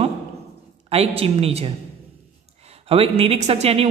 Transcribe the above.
આ એક ચીમની છે. હવે એક નિરીક્ષક છે, એની.